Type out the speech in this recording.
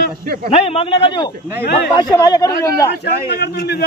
नाही, मागण्या का देऊ? मग 500 माझ्याकडून घेऊन जा.